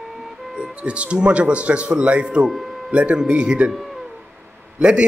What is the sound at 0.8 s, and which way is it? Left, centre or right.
Speech, right.